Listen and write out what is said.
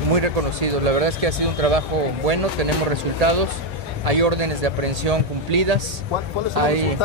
Muy reconocidos. La verdad es que ha sido un trabajo bueno, tenemos resultados, hay órdenes de aprehensión cumplidas. ¿Cuáles son los resultados?